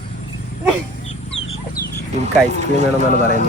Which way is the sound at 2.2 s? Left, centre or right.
Right.